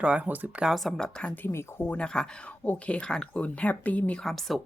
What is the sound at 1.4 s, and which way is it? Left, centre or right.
Speech, left.